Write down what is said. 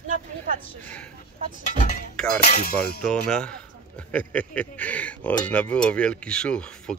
Na nie patrzysz. Patrzysz na mnie. Karty Baltona. Można było wielki szum.